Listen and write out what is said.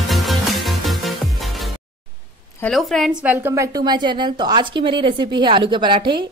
Hello friends, welcome back to my channel. तो आज की मेरी रेसिपी है आलू के पराठे।